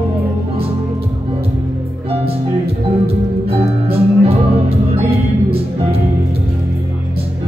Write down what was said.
Itu.